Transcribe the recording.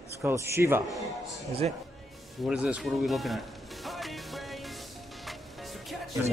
It's called Shiva, is it? What is this? What are we looking at?